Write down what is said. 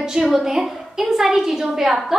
अच्छे होते हैं, इन सारी चीज़ों पे आपका।